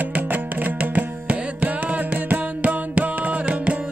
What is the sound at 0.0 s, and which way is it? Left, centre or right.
Music, right.